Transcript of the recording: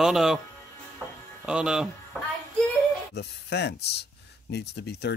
Oh no. Oh no. I did it! The fence needs to be 30.